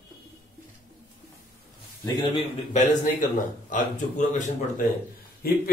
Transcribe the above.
लेकिन अभी बैलेंस नहीं करना, आप जो पूरा क्वेश्चन पढ़ते हैं। ही।